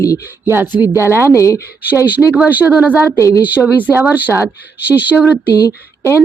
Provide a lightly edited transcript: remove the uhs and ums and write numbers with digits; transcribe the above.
याच विद्यालयाने शैक्षणिक वर्ष 2023-24 या वर्षात शिष्यवृत्ती.